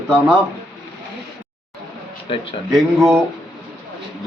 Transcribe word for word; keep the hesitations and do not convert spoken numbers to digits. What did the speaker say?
చెప్తా ఉన్నా. Right sir. Dengue.